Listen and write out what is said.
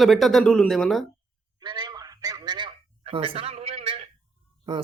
పెట్టద్దని rule ఉంది ఏమన్నా? నేనేం పెట్టనని రూల్ ఏం లేదు.